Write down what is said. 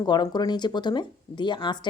গরম করে নিয়েছি প্রথমে, দিয়ে আঁচটা।